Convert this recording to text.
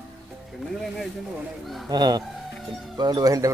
പെണ്ണുങ്ങളെ എന്നെ അഴിച്ചോണ്ട് പോണായിരുന്നു. ആ. ഇപ്പം എന്റെ.